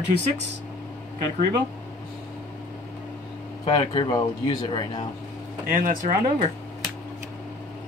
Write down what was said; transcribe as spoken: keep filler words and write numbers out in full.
Two six. Got a Kuriboh? If I had a Kuriboh, I would use it right now. And that's the round over.